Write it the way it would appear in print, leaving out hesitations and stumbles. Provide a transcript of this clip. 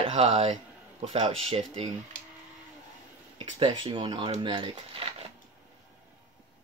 High without shifting, especially on automatic.